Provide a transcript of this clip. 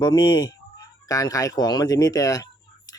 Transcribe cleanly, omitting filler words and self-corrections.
บ่มีการขายของมันจะมีแต่